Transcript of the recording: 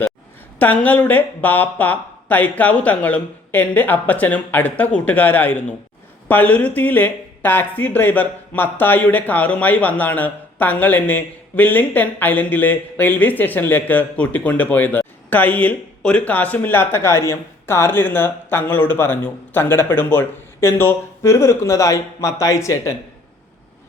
തങ്ങളുടെ ബാപ്പ തൈക്കാവു തങ്ങളും എന്റെ അപ്പച്ചനും അടുത്ത കൂട്ടുകാരായിരുന്നു. പള്ളുരുത്തിയിലെ ടാക്സി ഡ്രൈവർ മത്തായിയുടെ കാറുമായി വന്നാണ് തങ്ങൾ എന്നെ വില്ലിംഗ്ടൺ ഐലൻഡിലെ റെയിൽവേ സ്റ്റേഷനിലേക്ക് കൂട്ടിക്കൊണ്ടുപോയത്. കയ്യിൽ ഒരു കാശുമില്ലാത്ത കാര്യം കാറിലിരുന്ന് തങ്ങളോട് പറഞ്ഞു. സങ്കടപ്പെടുമ്പോൾ എന്തോ പിറുപിറുക്കുന്നതായി മത്തായി ചേട്ടൻ.